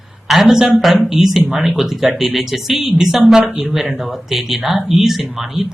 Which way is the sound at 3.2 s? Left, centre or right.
Right.